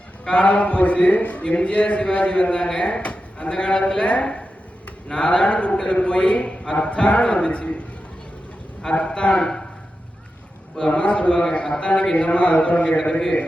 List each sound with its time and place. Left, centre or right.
0.3 s a man's voice: left
8.9 s a man's voice: left
10.8 s a man's voice: left